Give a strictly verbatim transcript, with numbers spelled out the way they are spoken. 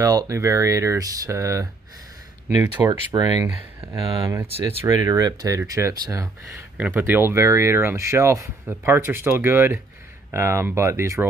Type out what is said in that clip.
Belt, new variators, uh, new torque spring. Um, it's, it's ready to rip, tater chip. So we're gonna put the old variator on the shelf. The parts are still good, um, but these rollers.